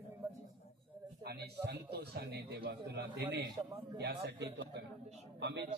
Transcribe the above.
आणि संतोषाने देवा तुला देणे यासाठी तो कर. आम्ही.